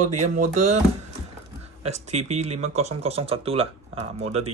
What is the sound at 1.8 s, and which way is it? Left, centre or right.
Speech, right.